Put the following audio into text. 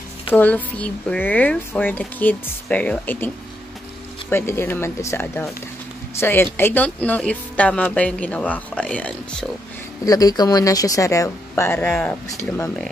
Colofiber for the kids. Pero I think pwede din naman to sa adult. So, ayan. I don't know if tama ba yung ginawa ko. Ayan. So, nilagay ko muna siya sa ref para mas lumamig.